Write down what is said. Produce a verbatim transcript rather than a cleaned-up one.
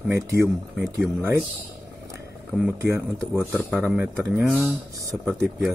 Medium, medium light. Kemudian untuk water parameternya seperti biasa.